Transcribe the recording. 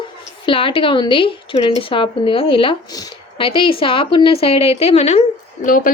ఫ్లాట్గా ఉంది చూడండి, షాప్ ఉంది కదా ఇలా. అయితే ఈ షాప్ ఉన్న సైడ్ అయితే మనం లోపల.